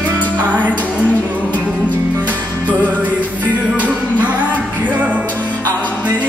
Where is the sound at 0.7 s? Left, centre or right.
Centre.